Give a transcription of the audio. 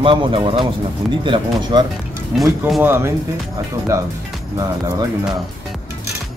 La guardamos en la fundita y la podemos llevar muy cómodamente a todos lados. Nada, la verdad que una